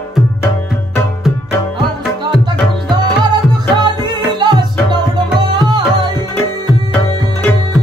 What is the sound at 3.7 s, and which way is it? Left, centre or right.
Music, centre.